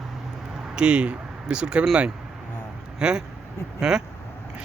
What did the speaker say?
কি বিস্কুট খাবেন নাই? হ্যাঁ হ্যাঁ।